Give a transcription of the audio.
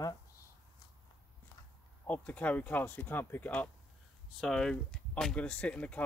Of the Carew Castle, you can't pick it up. So I'm going to sit in the car.